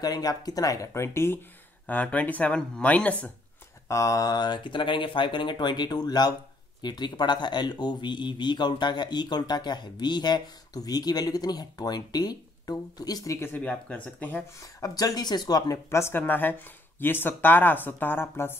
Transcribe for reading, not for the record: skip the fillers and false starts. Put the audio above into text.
करेंगे आप कितना आएगा, 27 माइनस कितना करेंगे, 5 करेंगे 22। लव, ये ट्रिक पढ़ा था LOVE, V का उल्टा क्या, ई का उल्टा क्या है, वी है, तो वी की वैल्यू कितनी है 22। तो इस तरीके से भी आप कर सकते हैं। अब जल्दी से इसको आपने प्लस करना है, ये 17 17 प्लस।